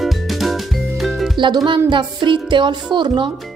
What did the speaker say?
La domanda fritte o al forno?